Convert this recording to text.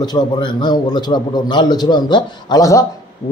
லட்ச ரூபா போடுறேன், என்ன 1 லட்ச ரூபா போட்டு ஒரு 4 லட்ச ரூபா இருந்தால் அழகாக.